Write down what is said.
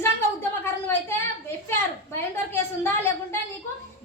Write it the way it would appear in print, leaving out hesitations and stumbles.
నిజంగా ఉద్యమకారుని అయితే FIR binder case ఉందా, లేకుంటే నీకు?